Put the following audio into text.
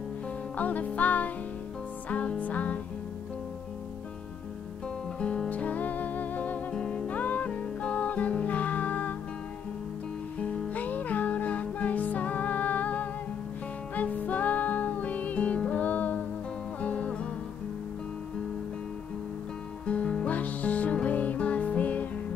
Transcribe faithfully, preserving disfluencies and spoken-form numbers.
All the fights outside. Turn on a golden light, lay down at my side before we go. Wash away my fear.